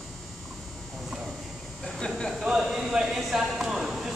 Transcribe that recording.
Throw it anywhere inside the corner. Just